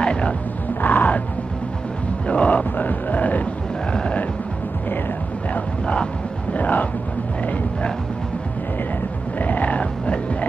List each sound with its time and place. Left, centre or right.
0.0 s music: left
0.7 s music: left
2.2 s a sound: left
5.5 s a sound: left
6.5 s music: left
9.4 s music: left